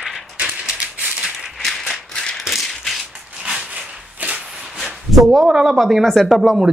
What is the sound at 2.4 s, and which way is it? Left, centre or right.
Rattle, centre.